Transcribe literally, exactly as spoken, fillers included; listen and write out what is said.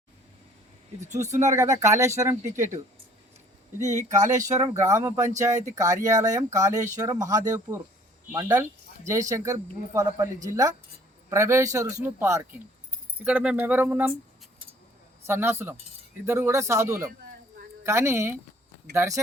ఇది చూస్తున్నారు కదా కాళేశ్వరం టికెట్. ఇది కాళేశ్వరం గ్రామ పంచాయతీ కార్యాలయం, కాళేశ్వరం మహాదేవ్పూర్ మండల్, జయశంకర్ భూపాలపల్లి జిల్లా. ప్రవేశ రుసుము పార్కింగ్. ఇక్కడ మేము ఎవరు ఉన్నాం? సన్నాసులం, ఇద్దరు కూడా సాధువులం. కానీ దర్శన.